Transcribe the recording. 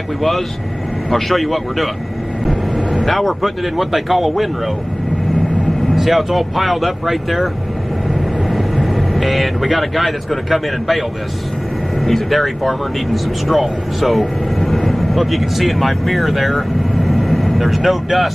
We was. I'll show you what we're doing. Now we're putting it in what they call a windrow. See how it's all piled up right there? And we got a guy that's going to come in and bale this. He's a dairy farmer needing some straw. So look, you can see in my mirror there, there's no dust.